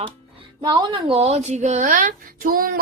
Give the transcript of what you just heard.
나오는 거 지금 좋은.